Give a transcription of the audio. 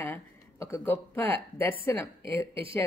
ఒక గొప్ప దర్శనం యెషయా.